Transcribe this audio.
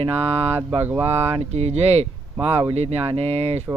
नाथ भगवान की जय. माऊली ज्ञानेश्वर.